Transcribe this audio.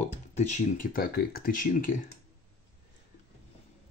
От тычинки так и к тычинке.